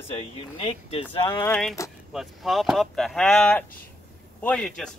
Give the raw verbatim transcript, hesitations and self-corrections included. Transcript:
It's a unique design. Let's pop up the hatch. Boy, you just